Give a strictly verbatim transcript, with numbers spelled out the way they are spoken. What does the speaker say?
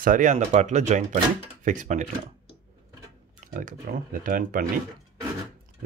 சரியாக அந்த பார்ட்டில் ஜாயின் பண்ணி ஃபிக்ஸ் பண்ணிடலாம். அதுக்கப்புறம் இதை டேர்ன் பண்ணி.